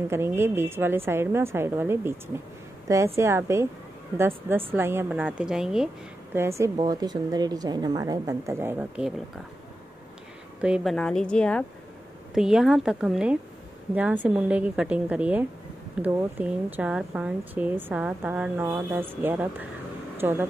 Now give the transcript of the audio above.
करेंगे बीच वाले साइड में और साइड वाले बीच में। तो ऐसे आप 10-10 सिलाइयाँ बनाते जाएंगे तो ऐसे बहुत ही सुंदर ये डिज़ाइन हमारा बनता जाएगा केबल का। तो ये बना लीजिए आप। तो यहाँ तक हमने जहाँ से मुंडे की कटिंग करी है 2 3 4 5 6 7 8 9 10 11 14।